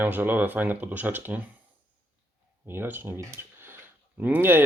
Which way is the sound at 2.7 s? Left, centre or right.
Right.